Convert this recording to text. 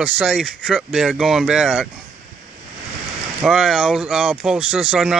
A safe trip there going back. Alright, I'll post this on